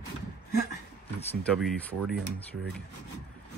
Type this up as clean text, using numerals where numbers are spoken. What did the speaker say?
Get some WD-40 on this rig.